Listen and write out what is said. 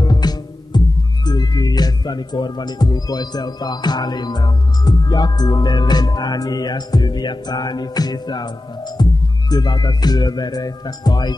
Sulkiessani korvani ulkoiselta hälinältä ja kuunnellen ääniä syviä pääni sisältä. Syvältä syövereistä.